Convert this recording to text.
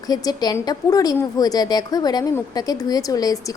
মুখের যে ট্যানটা পুরো রিমুভ হয়ে যায়। দেখো এবার আমি মুখটাকে ধুয়ে চলে এসেছি।